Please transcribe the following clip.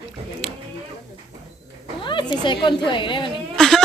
อ้าใส่ก้นถ้วยได้วันนี้